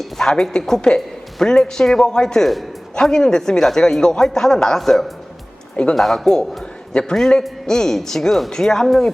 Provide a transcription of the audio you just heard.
400D 쿠페 블랙, 실버, 화이트 확인은 됐습니다. 제가 이거 화이트 하나 나갔어요. 이건 나갔고 이제 블랙이 지금 뒤에 한 명이.